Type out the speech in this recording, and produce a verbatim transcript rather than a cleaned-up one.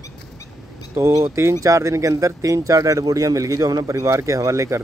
तो तीन चार दिन के अंदर तीन चार डेड बॉडियाँ मिल गई जो हमने परिवार के हवाले कर।